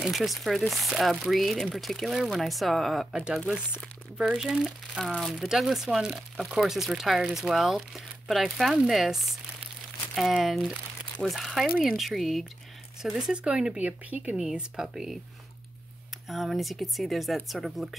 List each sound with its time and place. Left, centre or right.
0.0 s speech: centre
4.2 s speech: centre
4.6 s speech: centre
10.4 s speech: centre
13.3 s speech: centre
13.7 s speech: right
14.3 s speech: centre
16.3 s speech: centre